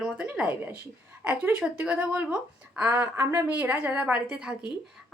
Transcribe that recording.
মতনই লাইভে আসি। অ্যাকচুয়ালি সত্যি কথা বলবো, আমরা মেয়েরা যারা বাড়িতে থাকি,